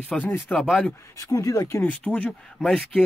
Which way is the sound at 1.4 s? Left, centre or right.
Left.